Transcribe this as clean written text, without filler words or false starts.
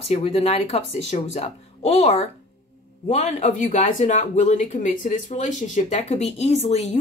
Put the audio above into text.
Here with the Knight of Cups, it shows up. Or one of you guys are not willing to commit to this relationship. That could be easily you.